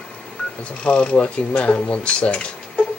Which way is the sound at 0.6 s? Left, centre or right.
Left.